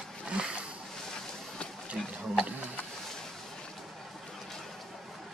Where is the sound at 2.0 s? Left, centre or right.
Centre.